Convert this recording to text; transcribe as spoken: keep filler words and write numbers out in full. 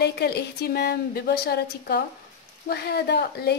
عليك الاهتمام ببشرتك، وهذا ليس.